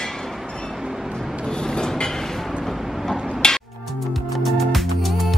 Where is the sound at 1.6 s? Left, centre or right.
Left.